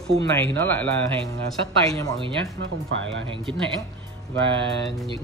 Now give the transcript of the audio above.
Full này thì nó lại là hàng xách tay nha mọi người nhé, nó không phải là hàng chính hãng. Và những